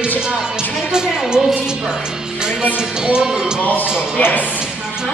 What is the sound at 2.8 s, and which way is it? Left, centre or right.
Music, right.